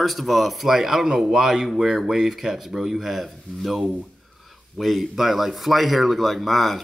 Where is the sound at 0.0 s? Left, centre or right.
Centre.